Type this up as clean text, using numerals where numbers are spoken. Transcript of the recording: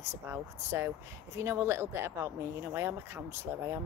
About. So if you know a little bit about me, you know I am a counsellor, I am